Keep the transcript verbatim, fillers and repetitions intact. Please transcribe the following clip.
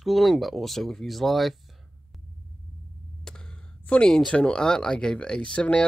Schooling, but also with his life. For the internal art, I gave it a seven out.